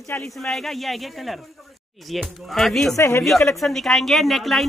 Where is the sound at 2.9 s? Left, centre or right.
Left.